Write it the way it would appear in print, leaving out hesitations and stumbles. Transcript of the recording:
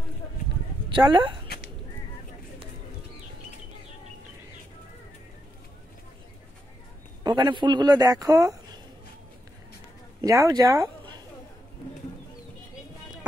চলো ওখানে ফুলগুলো দেখো, যাও যাও।